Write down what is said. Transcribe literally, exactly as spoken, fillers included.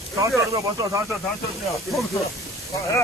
છાસઠ રૂપિયા, બસો છાસઠ, છાસઠ.